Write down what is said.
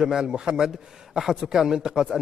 جمال محمد أحد سكان منطقة.